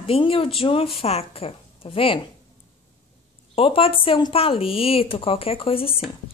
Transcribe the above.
Cabinho de uma faca, tá vendo? Ou pode ser um palito, qualquer coisa assim.